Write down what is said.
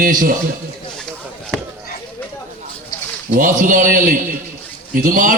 ವಾಸುದಾಳಿಯಲ್ಲಿ ಇದು.